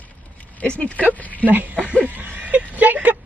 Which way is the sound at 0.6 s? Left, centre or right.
Left.